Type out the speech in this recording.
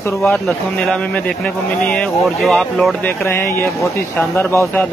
शुरुआत लहसुन नीलामी में देखने को मिली है और जो आप लोड देख रहे हैं ये बहुत ही शानदार भाव से।